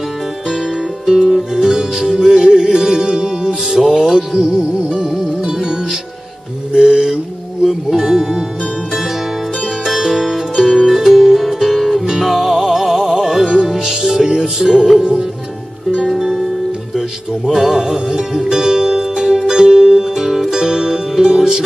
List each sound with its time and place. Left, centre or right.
1.0 s music: right
6.7 s mantra: right
7.6 s music: centre
9.8 s music: centre
17.7 s music: right
20.2 s music: centre
20.5 s music: right